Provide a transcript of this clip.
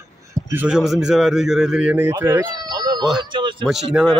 Biz hocamızın bize verdiği görevleri yerine getirerek maçı inanarak.